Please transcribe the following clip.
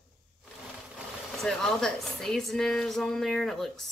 So all that seasoning is on there and it looks